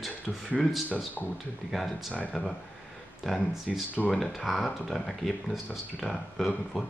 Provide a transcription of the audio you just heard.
Du fühlst das Gute die ganze Zeit, aber dann siehst du in der Tat oder im Ergebnis, dass du da irgendwo